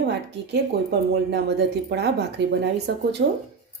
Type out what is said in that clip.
વાટકી કે કોઈ પણ મોલ્ડના મદદથી પણ આ ભાખરી બનાવી શકો છો.